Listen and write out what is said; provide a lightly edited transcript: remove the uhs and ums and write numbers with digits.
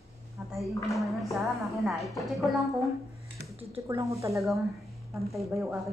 Tatahiin ko na ngayon sa makina. I-check ko lang kung talagang pantay ba yung aking.